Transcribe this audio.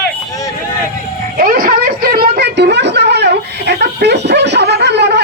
এই স্বামী স্ত্রীর মধ্যে ডিভোর্স না হলেও একটা পিসফুল সমাধান মনে হয়।